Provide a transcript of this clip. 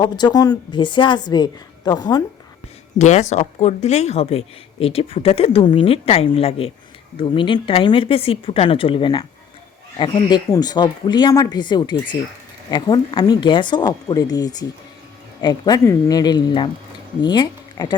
সব যখন ভেসে আসবে তখন গ্যাস অফ করে দিলেই হবে। এটি ফুটাতে 2 মিনিট টাইম লাগে, 2 মিনিট টাইমের বেশি ফুটানো চলবে না। এখন দেখুন সবগুলি আমার ভেসে উঠেছে। এখন আমি গ্যাসও অফ করে দিয়েছি। একবার নেড়ে নিলাম, নিয়ে একটা।